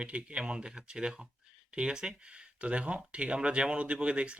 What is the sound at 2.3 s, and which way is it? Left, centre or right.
Speech, right.